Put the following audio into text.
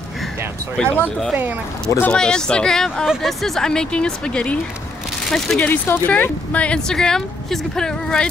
Damn, sorry. I want the fame. What is all this stuff? My Instagram. Oh, this is, I'm making a spaghetti. My spaghetti sculpture. My Instagram. He's going to put it right